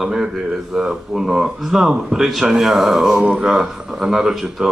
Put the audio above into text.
Medije, za puno Znamo. Pričanja ovoga, a naročito.